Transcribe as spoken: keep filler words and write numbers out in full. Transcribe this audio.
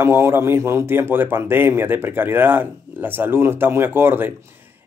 Estamos ahora mismo en un tiempo de pandemia, de precariedad, la salud no está muy acorde.